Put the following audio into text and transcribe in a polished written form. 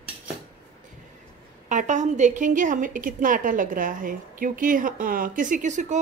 आटा हम देखेंगे हमें कितना आटा लग रहा है, क्योंकि किसी किसी को।